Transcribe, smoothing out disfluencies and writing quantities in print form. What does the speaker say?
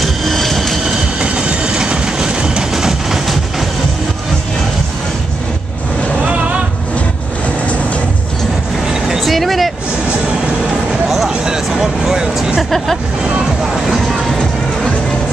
See you in a minute. All right, hello, so I want royalties.